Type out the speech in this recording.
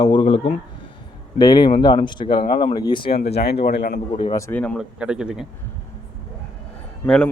ஊர்களுக்கும் டெய்லியும் வந்து அனுப்பிச்சிட்டு இருக்கிறதுனால நம்மளுக்கு ஈஸியாக அந்த ஜாயிண்ட் வாடகையில் அனுப்பக்கூடிய வசதி நம்மளுக்கு கிடைக்குதுங்க. மேலும்.